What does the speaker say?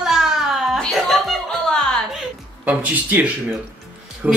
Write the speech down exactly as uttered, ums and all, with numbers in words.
De novo, olá! Вам чистейший мед.